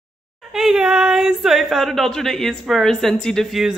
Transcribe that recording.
Hey guys, so I found an alternate use for our Scentsy diffuser.